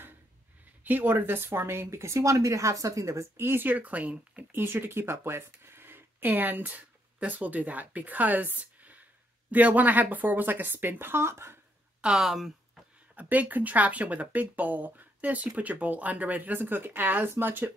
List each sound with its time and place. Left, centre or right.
0.8 s speech: right
3.3 s speech: right
4.5 s speech: right
12.0 s speech: centre
13.1 s speech: right